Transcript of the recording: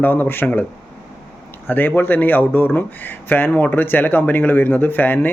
ഉണ്ടാകുന്ന പ്രശ്നങ്ങൾ. അതേപോലെ തന്നെ ഈ ഔട്ട്ഡോറിനും ഫാൻ മോട്ടർ ചില കമ്പനികൾ വരുന്നത് ഫാനിന്.